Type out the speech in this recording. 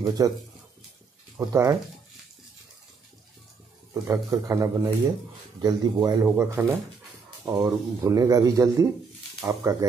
बचत होता है। तो ढककर खाना बनाइए, जल्दी बॉयल होगा खाना और भुनेगा भी जल्दी। आपका।